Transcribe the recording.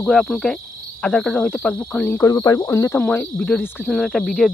গৈ আপোনালোকে আধাৰ কাৰ্ডৰ সৈতে পাছবুকখন লিংক কৰিব পাৰিব। অন্যথা মই ভিডিঅ' ডিছক্ৰিপশ্যনত এটা ভিডিঅ'।